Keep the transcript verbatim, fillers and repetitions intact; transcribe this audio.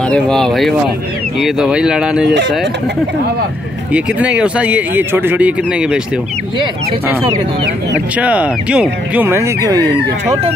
अरे वाह भाई वाह, ये तो भाई लड़ाने जैसा है। ये कितने के उस्ताद? ये ये छोटे छोटे ये कितने के बेचते हो? ये छः छः सौ रुपये। अच्छा, क्यों क्यों महंगे क्यों है इनके? छोटे।